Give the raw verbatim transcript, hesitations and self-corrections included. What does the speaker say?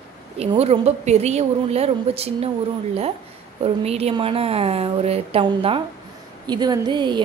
எங்கள் ஊர் ரொம்ப பெரிய ஊரும் இல்லை, ரொம்ப சின்ன ஊரும் இல்லை, ஒரு மீடியமான ஒரு டவுன் தான் இது வந்து.